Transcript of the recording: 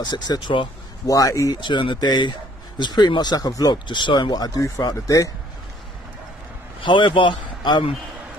Etc. What I eat during the day. It's pretty much like a vlog, just showing what I do throughout the day. However, I'm